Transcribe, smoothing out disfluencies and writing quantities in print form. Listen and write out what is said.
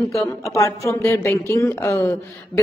Income apart from their banking.